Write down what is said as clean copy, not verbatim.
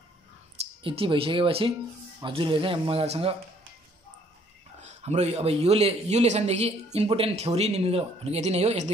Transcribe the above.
यति भइसकेपछि हजुरले चाहिँ मजासँग हाम्रो अब यो लेसनदेखि important theory numerical भनेको यति नै हो। यसदेखि।